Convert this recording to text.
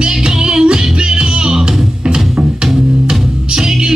They're gonna rip it off, taking.